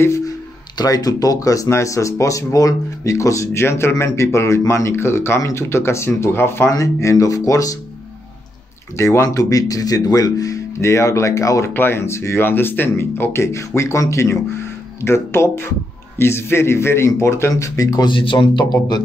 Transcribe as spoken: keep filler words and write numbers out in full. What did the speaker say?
Try to talk as nice as possible, because gentlemen, people with money come into the casino to have fun, and of course they want to be treated well. They are like our clients, you understand me? Okay, we continue. The top is very, very important because it's on top of the